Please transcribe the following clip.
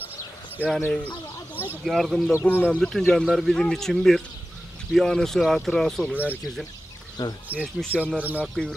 Yani yardımda bulunan bütün canlar bizim için bir anısı, hatırası olur herkesin. Evet. Geçmiş canların hakkı.